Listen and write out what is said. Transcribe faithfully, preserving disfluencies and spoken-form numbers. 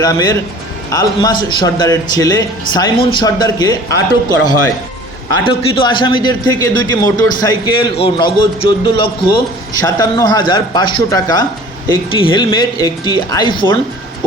গ্রামের আলমাস সর্দারের ছেলে সাইমন সর্দারকে আটক করা হয়। আটককৃত আসামিদের থেকে দুইটি মোটর সাইকেল ও নগদ চোদ্দ লক্ষ সাতান্ন হাজার পাঁচশো টাকা, একটি হেলমেট, একটি আইফোন।